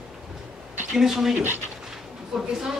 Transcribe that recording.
¿Quiénes son ellos? Porque son